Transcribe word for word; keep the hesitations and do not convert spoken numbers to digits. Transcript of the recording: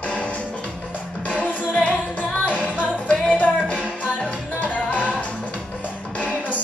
譲れない My favorite あるなら今。